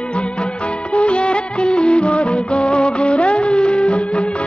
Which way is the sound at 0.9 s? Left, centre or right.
Left.